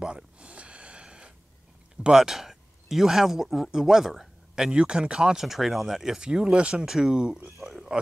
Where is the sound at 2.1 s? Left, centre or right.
Centre.